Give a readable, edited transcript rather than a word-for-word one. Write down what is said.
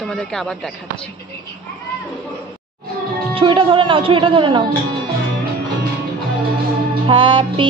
তোমাদেরকে আবার দেখাচ্ছি। ছুরিটা ধরে নাও, ছুরিটা ধরে নাও। হ্যাপি।